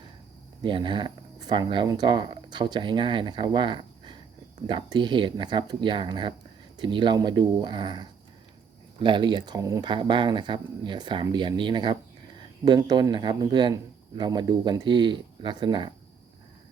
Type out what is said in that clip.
เนี่ยนะฮะฟังแล้วมันก็เข้าใจง่ายนะครับว่า ดับที่เหตุนะครับทุกอย่างนะครับ ทีนี้เรามาดู รายละเอียดขององค์พระบ้างนะครับเนี่ยสามเหรียญนี้นะครับ เบื้องต้นนะครับเพื่อนๆเรามาดูกันที่ลักษณะ